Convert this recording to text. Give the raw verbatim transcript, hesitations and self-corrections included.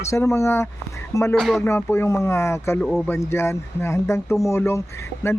Sa mga maluluwag naman po yung mga kalooban dyan na handang tumulong.